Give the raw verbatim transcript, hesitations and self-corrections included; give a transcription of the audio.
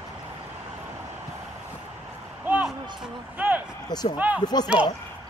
Attention, hein, ne force pas. Hein.